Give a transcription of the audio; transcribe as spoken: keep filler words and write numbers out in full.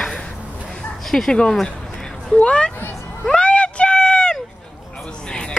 She should go on my... What? Maya-chan!